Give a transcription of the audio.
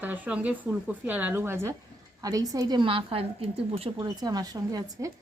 তার সঙ্গে ফুলকপি আর আলু ভাজা। আর এই সাইডে মা খান কিন্তু বসে পড়েছে আমার সঙ্গে আজকে।